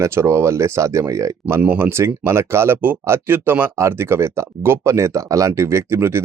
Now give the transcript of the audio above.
చొరవ వల్లే సాధ్యమయ్యాయి. మన్మోహన్ సింగ్ మన కాలపు అత్యుత్తమ ఆర్థికవేత్త, గొప్ప నేత. అలాంటి వ్యక్తి మృతి.